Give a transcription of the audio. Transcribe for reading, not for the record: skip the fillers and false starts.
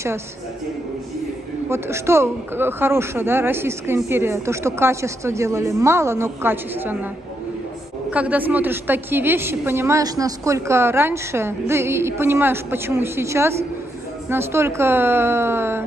Сейчас. Вот что хорошее, да, Российская империя, то, что качество делали. Мало, но качественно. Когда смотришь такие вещи, понимаешь, насколько раньше, да и понимаешь, почему сейчас настолько.